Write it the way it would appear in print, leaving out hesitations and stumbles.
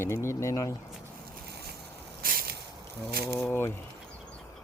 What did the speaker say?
นิดๆ หน่อยๆ โอ้ย